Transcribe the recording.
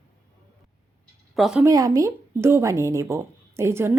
প্রথমে আমি দো বানিয়ে নেব। এই জন্য।